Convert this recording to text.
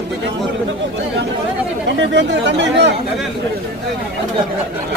தம்பி, இப்படி வந்து தம்பி இங்க வா.